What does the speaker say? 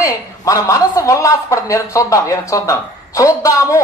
మన మనసు ఉల్లాసపడుతుంది. ఏదో చూద్దాం, ఏదో చూద్దాం, చూద్దాము.